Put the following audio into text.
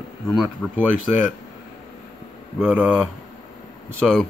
I'm going to have to replace that. But so